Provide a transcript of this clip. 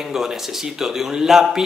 Necesito de un lápiz.